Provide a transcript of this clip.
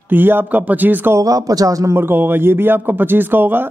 तो ये आपका 25 का होगा, 50 नंबर का होगा। ये भी आपका 25 का होगा।